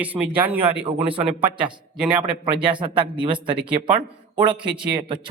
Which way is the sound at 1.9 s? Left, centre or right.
Centre.